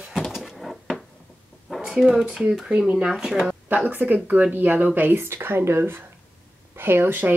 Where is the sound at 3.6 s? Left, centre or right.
Right.